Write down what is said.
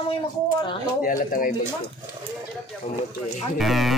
Mo yung makuha to. Di halata nga ibag ko. Mamuti.